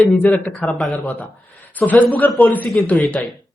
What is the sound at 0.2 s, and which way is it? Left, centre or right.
Speech, left.